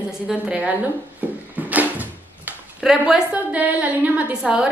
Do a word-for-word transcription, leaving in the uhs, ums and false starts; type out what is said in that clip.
Necesito entregarlo. Repuestos de la línea matizadora.